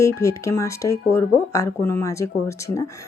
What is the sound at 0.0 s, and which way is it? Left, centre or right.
Speech, centre.